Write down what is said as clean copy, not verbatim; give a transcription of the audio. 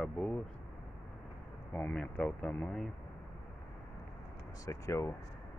Boas. Vou aumentar o tamanho. Esse aqui é o